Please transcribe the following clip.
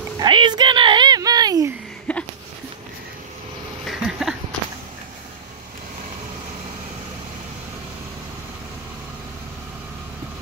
He's gonna hit me!